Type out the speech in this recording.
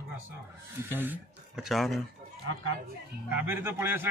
क्या है? अचार है। କାବେରୀ ତ ପଳେଇ ଆସିଲା।